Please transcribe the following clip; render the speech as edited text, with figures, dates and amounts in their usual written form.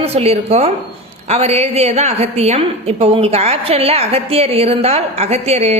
சொல்லியிருக்கோம். அவர் எழுதியதுதான் அகத்தியம். இப்போ உங்களுக்கு ஆப்ஷன்ல அகத்தியர் இருந்தால் அகத்தியர்.